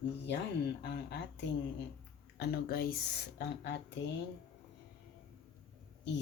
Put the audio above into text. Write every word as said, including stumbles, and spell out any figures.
Yan ang ating ano guys, ang ating.